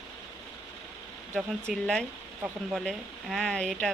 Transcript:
যখন চিল্লায় তখন বলে হ্যাঁ এটা।